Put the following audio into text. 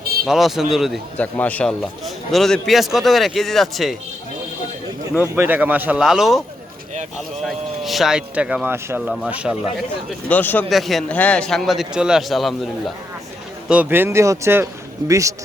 ভালো আছেন দরদি? যাক মাশাআল্লাহ। দরদি, পেঁয়াজ কত করে কেজি যাচ্ছে? 90 টাকা মাশাআল্লাহ। আলু 60 টাকা মাশাআল্লাহ মাশাআল্লাহ। দর্শক দেখেন, হ্যাঁ সাংবাদিক চলে আসছে আলহামদুলিল্লাহ। তো ভেন্ডি হচ্ছে 20।